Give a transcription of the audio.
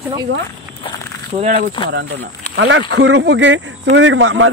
సూది కూర్చున్నారు అంటున్నా. అలా కురుపుకి సూదికి.